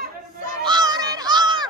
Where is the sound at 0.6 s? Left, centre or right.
Centre.